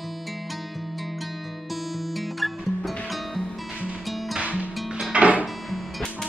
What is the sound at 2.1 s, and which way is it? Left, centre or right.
Music, centre.